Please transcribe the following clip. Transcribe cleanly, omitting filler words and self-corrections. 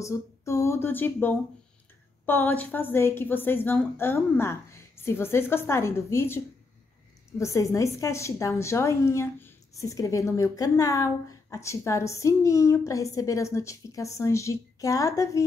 Tudo de bom. Pode fazer que vocês vão amar. Se vocês gostarem do vídeo, vocês não esquecem de dar um joinha, se inscrever no meu canal, ativar o sininho para receber as notificações de cada vídeo.